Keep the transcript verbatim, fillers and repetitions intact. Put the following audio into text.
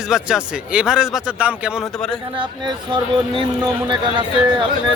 বাচ্চা আছে, এভারেজ বাচ্চার দাম কেমন হতে পারে? এখানে আপনি সর্বনিম্ন মনে করেন আছে আপনি।